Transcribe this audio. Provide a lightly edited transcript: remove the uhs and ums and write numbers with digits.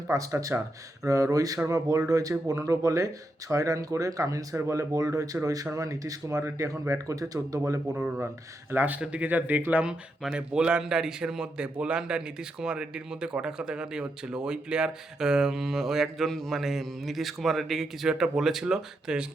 5টা 4। রোহিত শর্মা বোল্ড হয়েছে 15 বলে 6 রান করে, কামিন্সের বলে বোল্ড হয়েছে রোহিত শর্মা। নীতিশ কুমার রেড্ডি এখন ব্যাট করছে 14 বলে 15 রান। লাস্টের দিকে যা দেখলাম, মানে বোল্যান্ড আর ইসের মধ্যে, বোল্যান্ড আর নীতিশ কুমার রেড্ডির মধ্যে কটাকাটাকাটি হচ্ছিলো। ওই প্লেয়ার ওই একজন মানে নীতিশ কুমার রেড্ডিকে কিছু একটা বলেছিল, তো।